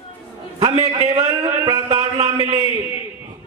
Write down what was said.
हमें केवल प्रताड़ना मिली।